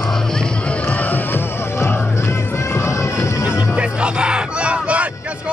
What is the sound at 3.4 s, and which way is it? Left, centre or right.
Music, centre.